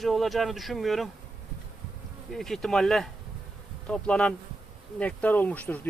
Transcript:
Olacağını düşünmüyorum. Büyük ihtimalle toplanan nektar olmuştur.